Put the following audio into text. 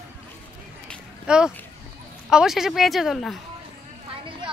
ও অবশেষে পেয়েছে দোলনা।